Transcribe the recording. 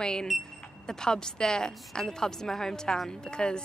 Between the pubs there and the pubs in my hometown, because